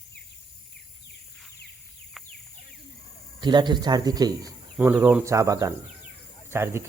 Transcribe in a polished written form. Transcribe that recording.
টিলাটির চারদিকেই মনোরম চা বাগান, চারদিকে।